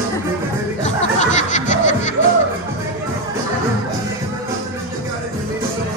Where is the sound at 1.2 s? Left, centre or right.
Left.